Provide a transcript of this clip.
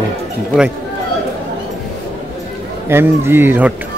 पुरै MG road.